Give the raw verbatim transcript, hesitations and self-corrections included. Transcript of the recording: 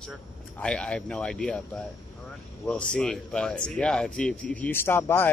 Sure. I, I have no idea, but All right. Well, we'll see. But I- I see you. yeah, if you, if you stop by.